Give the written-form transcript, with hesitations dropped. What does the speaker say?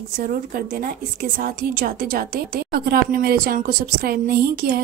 ज़रूर कर देना। इसके साथ ही जाते जाते अगर आपने मेरे चैनल को सब्सक्राइब नहीं किया है।